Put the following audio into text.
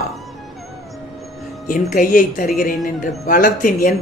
என் கையை தருகிறேன் என்று பலத்தின் என்